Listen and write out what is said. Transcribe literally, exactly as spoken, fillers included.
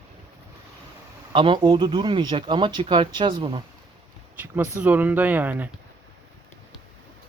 Ama orada durmayacak ama çıkartacağız bunu. Çıkması zorunda yani.